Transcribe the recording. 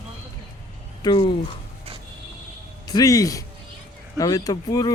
2, 3. હવે તો પૂરું.